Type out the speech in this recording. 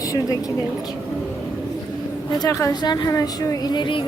Şuradaki delik. Evet arkadaşlar, hemen şu ileriyi.